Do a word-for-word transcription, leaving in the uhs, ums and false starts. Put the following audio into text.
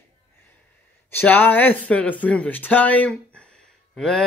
שעה עשר עשרים ושתיים. ו...